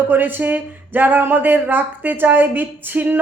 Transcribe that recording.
করেছে, যারা আমাদের রাখতে চায় বিচ্ছিন্ন।